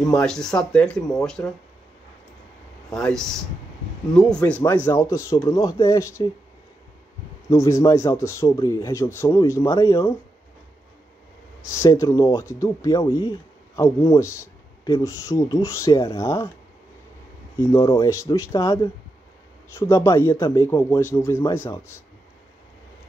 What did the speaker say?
Imagem de satélite mostra as nuvens mais altas sobre o Nordeste, nuvens mais altas sobre a região de São Luís do Maranhão, centro-norte do Piauí, algumas pelo sul do Ceará e noroeste do estado, sul da Bahia também com algumas nuvens mais altas.